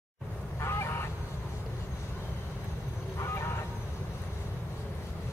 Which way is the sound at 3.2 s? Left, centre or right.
Left.